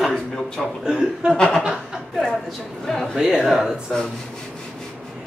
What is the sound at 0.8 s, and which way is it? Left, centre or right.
Speech, centre.